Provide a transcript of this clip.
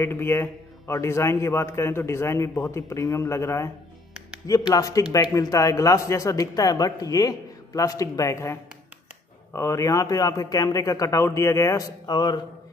भी है। और डिज़ाइन की बात करें तो डिज़ाइन भी बहुत ही प्रीमियम लग रहा है। ये प्लास्टिक बैग मिलता है, ग्लास जैसा दिखता है बट ये प्लास्टिक बैग है। और यहाँ पे आपके कैमरे का कटआउट दिया गया है और।